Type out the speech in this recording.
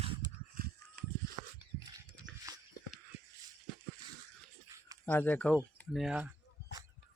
આ છે ઘઉં અને આ.